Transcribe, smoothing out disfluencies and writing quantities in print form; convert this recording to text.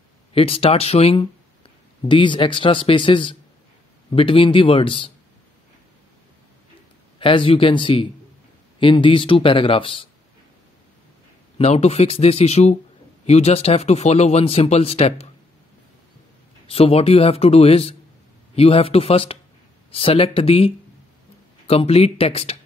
It starts showing these extra spaces between the words, as you can see in these two paragraphs. Now to fix this issue, you just have to follow one simple step. So what you have to do is, you have to first select the complete text.